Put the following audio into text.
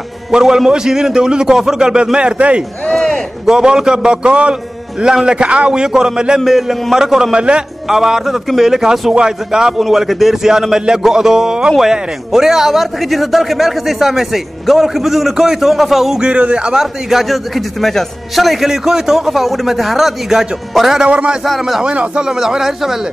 War walmooshiidina dawladda Koonfur Galbeed ma ertay gobolka Bakool lan laka caawiyo koromale meelan mara koromale abaarta dadka meele kaha suuga haysa qaab un walka deersiyaana male go'doon waya ereen. Waryaa, abaarta ka jirta dalka meel kastay saamaysay. Gobolka Mudugna 11 qof aa ugu geeriyooday abaarta iyo gaajada ka jirta meeshaas. Shalay kaliya 11 qof aa ugu dhimatay harraad iyo gaajo. Waryaadha, war ma haysaana madaxweyne Cosoble, madaxweynaha Hirshabelle.